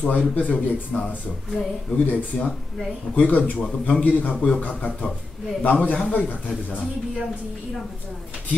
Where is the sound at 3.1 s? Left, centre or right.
Left.